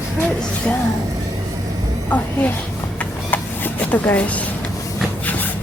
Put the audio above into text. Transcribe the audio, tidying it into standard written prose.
Where is that? Oh, here. Ito, guys.